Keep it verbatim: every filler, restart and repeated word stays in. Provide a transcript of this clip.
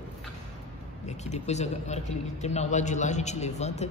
E aqui depois, na hora que ele terminar o lado de lá, a gente levanta.